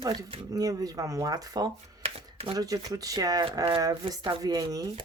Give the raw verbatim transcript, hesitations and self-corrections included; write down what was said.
Nie być Wam łatwo. Możecie czuć się e, wystawieni.